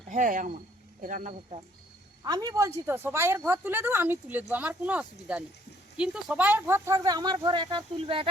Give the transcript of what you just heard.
হ্যাঁ, আমার এই রান্নাঘরটা। আমি বলছি তো সবাইয়ের ঘর তুলে দেবো, আমি তুলে দেবো, আমার কোনো অসুবিধা নেই। কিন্তু সবাইয়ের ঘর থাকবে, আমার ঘর একা তুলবে, এটা।